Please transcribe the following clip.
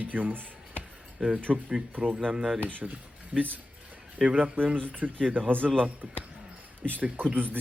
Videomuz. Çok büyük problemler yaşadık. Biz evraklarımızı Türkiye'de hazırlattık. İşte Kudüs.